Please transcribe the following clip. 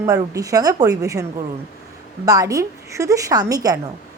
বা রুটির সঙ্গে পরিবেশন করুন। বাড়ির শুধু স্বামী কেন,